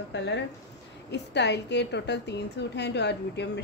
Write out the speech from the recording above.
Colour है। इस style के टोटल 3 सूट हैं जो आज वीडियो में।